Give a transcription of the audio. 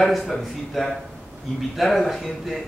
Esta visita, invitar a la gente.